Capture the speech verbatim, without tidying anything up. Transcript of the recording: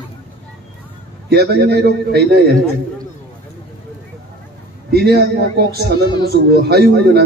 Kebengnai rok phainai. Tini ang o kok sana muchungo hayung gwnang.